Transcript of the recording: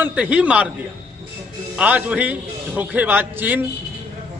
तुरंत ही मार दिया। आज वही धोखेबाज चीन।